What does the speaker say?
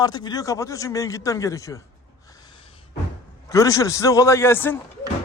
Artık videoyu kapatıyoruz çünkü benim gitmem gerekiyor. Görüşürüz. Size kolay gelsin.